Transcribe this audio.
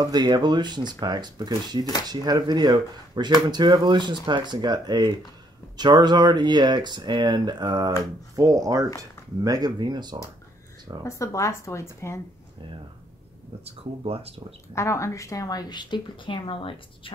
The Evolutions packs, because she had a video where she opened two Evolutions packs and got a Charizard EX and full art Mega Venusaur. So that's the Blastoise pin. Yeah, that's a cool Blastoise pin. I don't understand why your stupid camera likes to try.